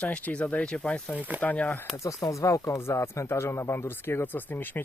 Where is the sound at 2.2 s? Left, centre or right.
Left.